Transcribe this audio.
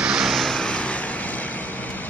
(no speech)